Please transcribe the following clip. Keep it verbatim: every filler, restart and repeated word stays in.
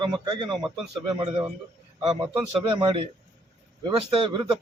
ಕ್ರಮಕ್ಕಾಗಿ ನಾವು ಮತ್ತೊಂದು ಸಭೆ ಮಾಡಿದೆ. ಒಂದು ಆ ಮತ್ತೊಂದು ಸಭೆ ಮಾಡಿ ವ್ಯವಸ್ಥೆಯ ವಿರುದ್ಧ.